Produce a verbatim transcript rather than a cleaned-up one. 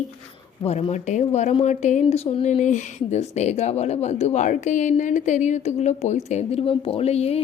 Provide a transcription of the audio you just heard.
வரமாட்டேன் வரமாட்டேன்னு சொன்னேனே, இந்த ஸ்னேகாவால் வந்து வாழ்க்கை என்னன்னு தெரியறதுக்குள்ளே போய் சேர்ந்துடுவேன் போலையே.